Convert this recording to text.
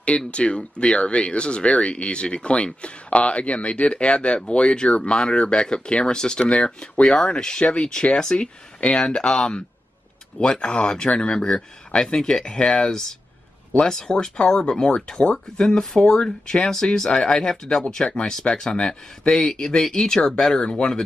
into the RV. This is very easy to clean. Again, they did add that Voyager monitor backup camera system there. We are in a Chevy chassis, and I'm trying to remember here. I think it has less horsepower but more torque than the Ford chassis. I'd have to double check my specs on that. They each are better in one of the